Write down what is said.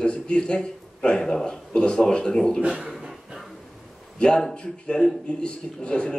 Bir tek Ukrayna'da var. Bu da savaşta ne oldu bilmiyorum. Yani Türklerin bir İskit müzesinin